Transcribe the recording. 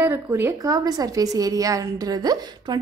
சிலிண்டருக்குரிய curved surface ஏரியான்றது.